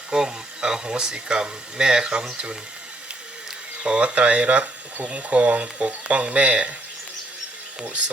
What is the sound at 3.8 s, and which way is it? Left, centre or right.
Speech, right.